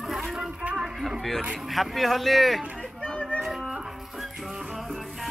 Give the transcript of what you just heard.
Happy Holi. Happy Holi.